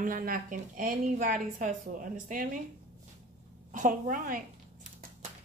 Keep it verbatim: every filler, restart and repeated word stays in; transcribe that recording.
I'm not knocking anybody's hustle. Understand me? All right.